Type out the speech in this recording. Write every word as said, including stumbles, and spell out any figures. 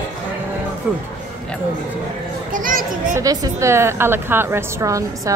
Uh, food. Yep. Can I do it? So this is the a la carte restaurant. So.